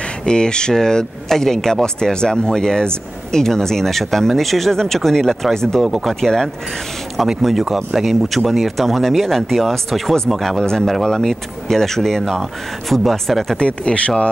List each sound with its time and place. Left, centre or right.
0.2 s speech: left
5.8 s speech: centre
6.2 s speech: centre
7.7 s speech: centre
13.6 s speech: left